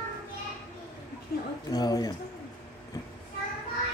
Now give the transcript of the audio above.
You can't let Oh, yeah.